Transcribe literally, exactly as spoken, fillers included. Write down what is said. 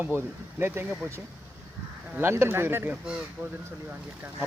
போகுது. நேற்று எங்கே போச்சு? லண்டன் போயிருக்கு. போ போகுதுன்னு சொல்லி வாங்கியிருக்காங்க.